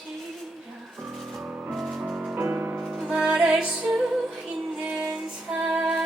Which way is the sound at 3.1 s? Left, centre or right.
Centre.